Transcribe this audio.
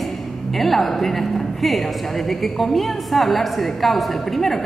En la doctrina extranjera, o sea, desde que comienza a hablarse de causa, el primero que